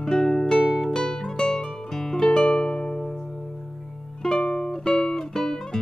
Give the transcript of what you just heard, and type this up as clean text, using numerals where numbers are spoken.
(no speech)